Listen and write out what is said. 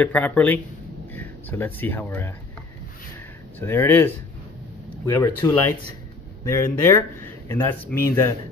Properly. So let's see how we're at. So there it is. We have our two lights there and there, and that means that